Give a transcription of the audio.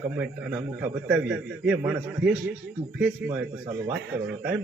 Comment અને અંગૂઠા બતાવીએ, એ માણસ ફેસ ટુ ફેસમાં તો સાલો વાત કરવાનો ટાઈમ.